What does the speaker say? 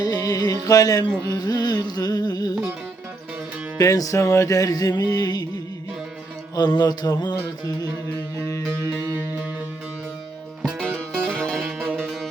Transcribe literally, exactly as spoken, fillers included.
Kalem kırıldı, ben sana derdimi anlatamadım.